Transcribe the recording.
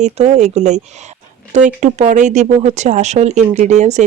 এই তো এগুলাই। তো একটু পরেই দিব হচ্ছে আসল ইনগ্রিডিয়েন্টস।